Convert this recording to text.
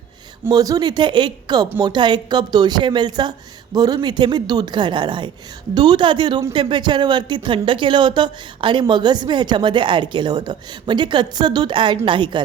मोजून इथे एक कप, मोठा एक कप 200 mlचा भरून इथे मी दूध घालणार आहे. दूध आधी रूम टेम्परेचरवरती थंड केलं होतं आणि मगच मी ह्याच्यामध्ये ॲड केलं होतं, म्हणजे कच्चं दूध ॲड नाही करायचं.